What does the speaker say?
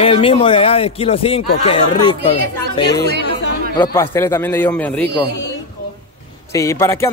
El mismo de allá de kilo 5, qué rico. Sí. Los pasteles también de ellos son bien ricos. Sí, ¿para qué?